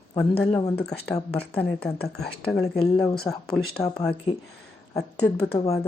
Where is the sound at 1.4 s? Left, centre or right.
Left.